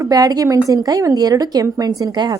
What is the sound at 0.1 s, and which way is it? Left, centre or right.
Speech, right.